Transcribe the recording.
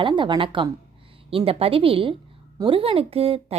கலந்த வணக்கம். இந்த பதிவில் முருகனுக்கு